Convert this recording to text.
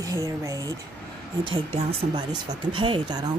Haterade and take down somebody's fucking page. I don't